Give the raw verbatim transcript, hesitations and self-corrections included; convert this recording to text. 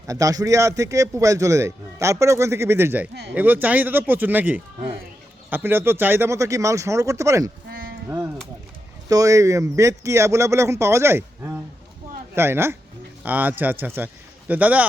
আর দাশুড়িয়া থেকে পুবাইল চলে যায়, তারপরে ওখান থেকে বিদেশ যায়। এগুলো চাহিদা তো প্রচুর নাকি? হ্যাঁ। আপনারা তো চাহিদা মতো কি মাল সংগ্রহ করতে পারেন? হ্যাঁ। তো এই বেত কি অ্যাভেলেবল এখন পাওয়া যায়? হ্যাঁ। তাই না? আচ্ছা আচ্ছা আচ্ছা। তো দাদা।